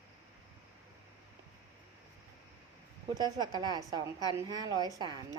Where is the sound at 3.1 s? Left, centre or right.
Centre.